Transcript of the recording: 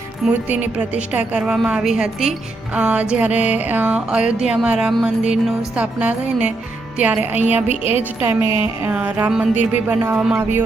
મૂર્તિની પ્રતિષ્ઠા કરવામાં આવી હતી. જ્યારે અયોધ્યામાં રામ મંદિરનું સ્થાપના થઈને ત્યારે અહીંયા બી એ જ ટાઈમે રામ મંદિર બી બનાવવામાં આવ્યું.